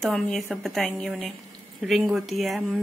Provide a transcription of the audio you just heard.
तो हम ये सब बताएंगे उन्हें। रिंग होती है।